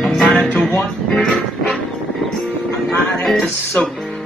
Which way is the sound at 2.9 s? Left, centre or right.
Centre.